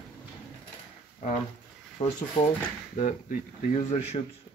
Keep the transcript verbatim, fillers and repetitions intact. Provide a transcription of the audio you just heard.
Um, first of all, the, the, the user should